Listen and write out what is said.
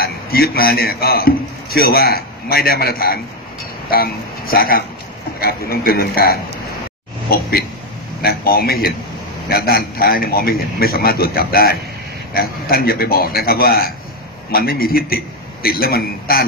ที่ยึดมาเนี่ยก็เชื่อว่าไม่ได้มาตรฐาน ตามสากลนะครับจึงต้องดำเนินการ ปกปิดนะมองไม่เห็นนะด้านท้ายเนี่ยมองไม่เห็นไม่สามารถตรวจจับได้ นะท่านอย่าไปบอกนะครับว่า มันไม่มีที่ติดแล้วมันต้าน